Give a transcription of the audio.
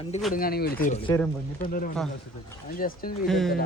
വണ്ടി കുടുങ്ങാണെങ്കിൽ വിളിച്ചു. തിരിച്ചു വരുമ്പോ ഇനിയിപ്പോ എന്തായാലും ജസ്റ്റ്.